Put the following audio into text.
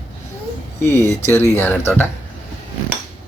ഈ ചെറിയ ഞാൻ എടുത്തോട്ടെ.